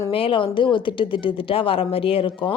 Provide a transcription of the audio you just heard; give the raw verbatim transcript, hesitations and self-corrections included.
மேலே வந்து ஒரு திட்டு திட்டு திட்டாக வர மாதிரியே இருக்கும்.